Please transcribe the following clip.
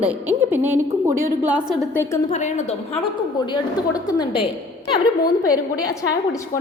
എങ്കിൽ പിന്നെ എനിക്കും കൂടി ഒരു ഗ്ലാസ് എടുത്തേക്കെന്ന് പറയണതും അവൾക്കും കൂടി എടുത്തു കൊടുക്കുന്നുണ്ട്. അവർ മൂന്ന് പേരും കൂടി ആ ചായ കുടിച്ചുകൊണ്ട്.